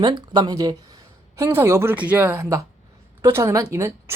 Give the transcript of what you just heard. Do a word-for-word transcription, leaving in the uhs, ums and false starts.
그 다음에 이제 행사 여부를 규제해야 한다. 그렇지 않으면 이는.